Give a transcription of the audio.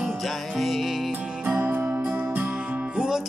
ใหญ่ หัว